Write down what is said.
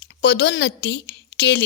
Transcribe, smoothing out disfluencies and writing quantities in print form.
पदोन्नती केली.